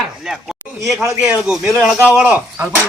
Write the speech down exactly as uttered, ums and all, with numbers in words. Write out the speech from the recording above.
એટલે એક હળગે હળગો મેલો હળગાવ વાળો.